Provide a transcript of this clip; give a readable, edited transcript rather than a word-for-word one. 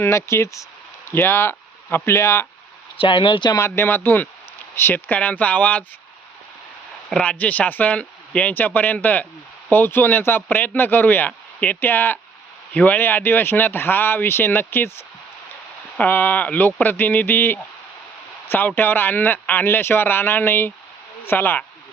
नक्कीच या आपल्या चॅनलच्या माध्यमातून शेतकऱ्यांचा आवाज राज्य शासन यांच्यापर्यंत पोहोचवण्याचा प्रयत्न करूया. येत्या हिवाळी अधिवेशनात हा विषय नक्कीच लोकप्रतिनिधी चावट्यावर आणल्याशिवाय राहणार नाही. चला.